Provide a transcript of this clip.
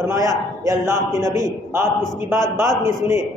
फरमाया, ए अल्लाह के नबी, आप इसकी बात बाद में सुने।